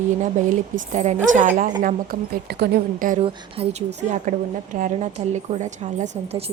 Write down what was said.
ఈయన బెయిల్ ఇప్పిస్తారని చాలా నమ్మకం పెట్టుకొని ఉంటారు. అది చూసి అక్కడ ఉన్న ప్రేరణ తల్లి కూడా చాలా సంతోషిస్తారు.